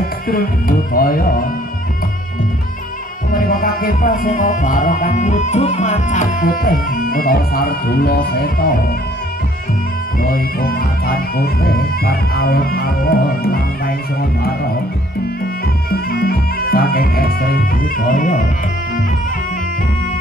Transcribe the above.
Ekstrim budaya. Menika kang kiprah Singo Barong kang wujud macan putih utawa Sardula Seta. Yaiku macan putih kang alon-alon langkaing Singo Barong saking ekstrim budaya.